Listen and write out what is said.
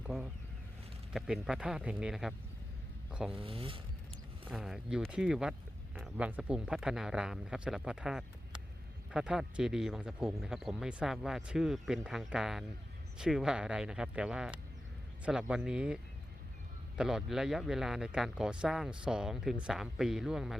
ก็ จะเป็นพระธาตุแห่งนี้นะครับ ของ อยู่ที่วัด วังสะพุงพัฒนารามนะครับสำหรับพระธาตุเจดีย์วังสะพุงนะครับ ผมไม่ทราบว่าชื่อเป็นทางการชื่อว่าอะไรนะครับ แต่ว่า สำหรับวันนี้ ตลอดระยะเวลาในการก่อสร้าง 2-3 ปีล่วงมา